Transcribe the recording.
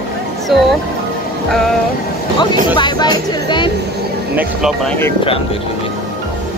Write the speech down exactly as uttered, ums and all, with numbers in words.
So okay, bye bye till then. Next blog बनाएंगे, एक tram देख लीजिए।